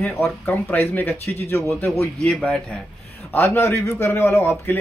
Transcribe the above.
और कम प्राइस में एक अच्छी चीज जो बोलते हैं वो ये बैट है। आज मैं रिव्यू करने वाला हूँ आपके लिए।